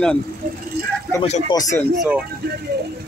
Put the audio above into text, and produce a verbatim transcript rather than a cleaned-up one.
And so much cussing, so.